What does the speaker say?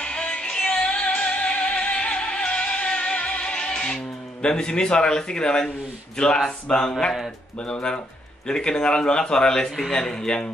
Dan di sini suara Lesti kedengaran jelas banget, benar-benar. Jadi kedengaran banget suara Lestinya nih yang